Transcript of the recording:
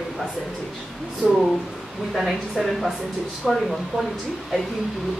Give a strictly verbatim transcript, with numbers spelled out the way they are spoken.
Percentage. So with a ninety-seven percentage scoring on quality, I think we would